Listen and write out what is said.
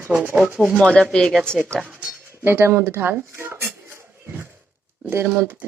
ও খুব মজা পেয়ে গেছে এটা। এটার মধ্যে ঢাল, এর মধ্যে।